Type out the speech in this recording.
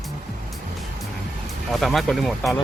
เราสามารถกดรีโมทตอนรถ